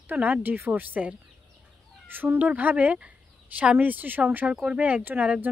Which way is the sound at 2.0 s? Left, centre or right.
Right.